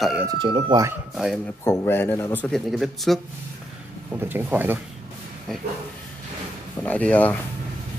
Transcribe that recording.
Tại thị trường nước ngoài, em nhập khẩu về nên là nó xuất hiện những cái vết xước không thể tránh khỏi thôi. Đấy. Còn lại thì.